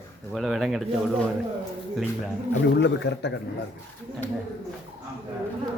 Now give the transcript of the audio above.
இவ்வளோ இடம் கிடைச்ச விடுவார் இல்லைங்களா? அப்படி உள்ளே போய் கரெக்டாக காட்டு, நல்லா இருக்கு. அதான்.